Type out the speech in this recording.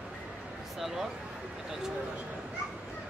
সালোয়ার, এটা হচ্ছে ওড়না।